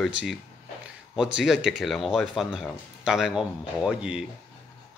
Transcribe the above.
佢知。我自己嘅極其量我可以分享，但係我唔可以。